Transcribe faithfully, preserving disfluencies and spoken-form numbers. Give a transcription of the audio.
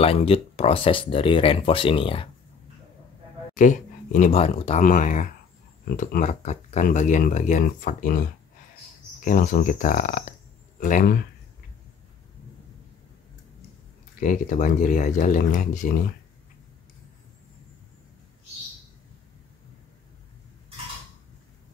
Lanjut proses dari reinforce ini ya. Oke, ini bahan utama ya untuk merekatkan bagian-bagian part ini. Oke, langsung kita lem. Oke, kita banjiri aja lemnya di sini.